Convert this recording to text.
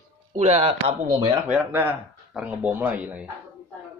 Udah, aku mau berak, berak dah. Ntar ngebom lagi.